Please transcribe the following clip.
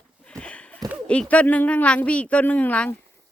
อีกต้นหนึ่งข้างหลังพี่อีกต้นหนึ่งข้างหลัง